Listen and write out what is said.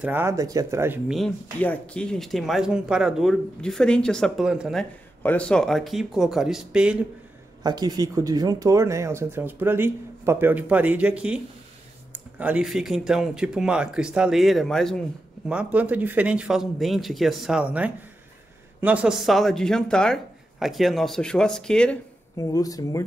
Entrada aqui atrás de mim, e aqui, gente, tem mais um parador diferente essa planta, né? Olha só, aqui colocaram espelho, aqui fica o disjuntor, né? Nós entramos por ali, papel de parede aqui. Ali fica então tipo uma cristaleira, mais uma planta diferente, faz um dente aqui a sala, né? Nossa sala de jantar, aqui é a nossa churrasqueira, um lustre muito